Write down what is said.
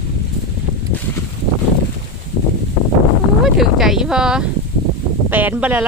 โอ้ย ถืกใจอีพ่อ แปนบ่แล้ว